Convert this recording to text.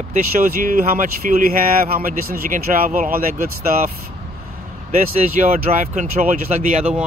This shows you how much fuel you have, how much distance you can travel, all that good stuff. This is your drive control, just like the other one.